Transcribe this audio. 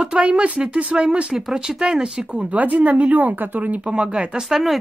Вот твои мысли, ты свои мысли прочитай на секунду. Один на миллион, который не помогает. Остальное.